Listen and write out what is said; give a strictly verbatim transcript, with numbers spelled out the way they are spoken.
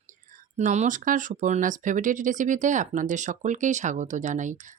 নমস্কার, সুপর্ণাস ফেভারিট রেসিপিতে আপনাদের সকলকেই স্বাগত জানাই।